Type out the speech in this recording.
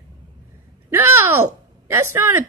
No! That's not a